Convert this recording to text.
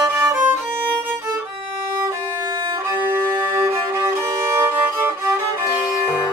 (no speech)